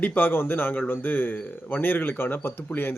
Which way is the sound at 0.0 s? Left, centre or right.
Left.